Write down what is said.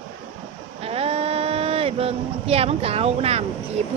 เอ้ย เบิ่ง บางเทื่อมันก็เอาน้ำขี้ผ